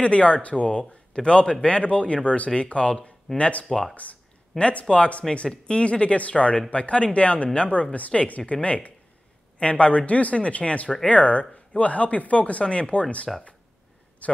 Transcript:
State-of-the-art tool developed at Vanderbilt University called NetsBlox. NetsBlox makes it easy to get started by cutting down the number of mistakes you can make. And by reducing the chance for error, it will help you focus on the important stuff. So